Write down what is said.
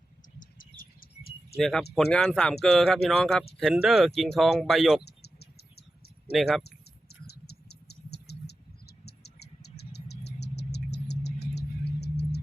เนี่ยครับผลงานสามเกอครับพี่น้องครับเทนเดอร์กิ่งทองใบหยก นี่ครับ